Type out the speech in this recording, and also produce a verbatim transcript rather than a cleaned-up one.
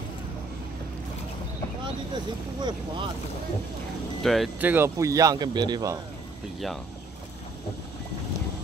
哪里这些不会滑，这个。对，这个不一样，跟别的地方不一样。